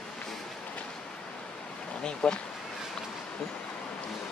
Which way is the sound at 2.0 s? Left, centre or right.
Left.